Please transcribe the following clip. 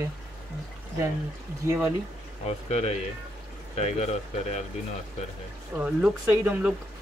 Then ये वाली Oscar है, ये टाइगर ऑस्कर है, अल्बिनो ऑस्कर है। लुक सहित हम लोग।